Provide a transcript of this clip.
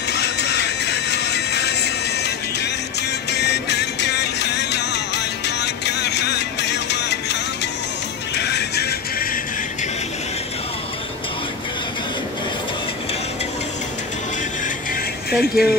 Thank you.